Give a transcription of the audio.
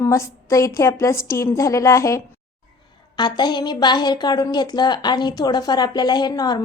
मस्त इथे आपलं स्टीम झालेलं आहे. आता हे मी बाहेर काढून घेतलं आणि थोडंफार आपल्याला हे नॉर्मल.